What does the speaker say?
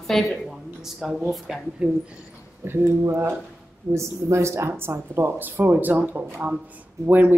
Favourite one, this guy Wolfgang, who was the most outside the box. For example, when we